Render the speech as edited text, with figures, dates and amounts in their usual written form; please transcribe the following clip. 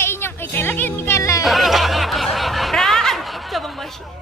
Inyong, kelek ini kelek. Ran, coba bayi.